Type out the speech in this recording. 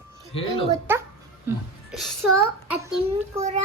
ಹೇಳು. ಗೊತ್ತಾ? ಸೊ ಅತಿನ್.